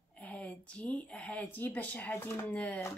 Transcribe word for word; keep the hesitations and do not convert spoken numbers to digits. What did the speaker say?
هادي هادي باش غادي.